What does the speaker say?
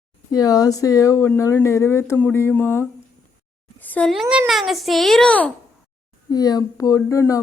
என் ஆசையை உன்னால் நிறைவேற்ற முடியுமா? சொல்லுங்க, நாங்க செய்றோம். என் பொண்ணு நான்.